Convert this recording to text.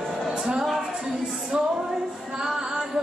Tough to soar high.